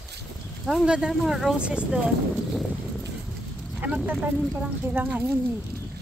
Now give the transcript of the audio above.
Oh, ang ganda ng mga roses doon. Ay, magtatanim pa lang sila ngayon eh.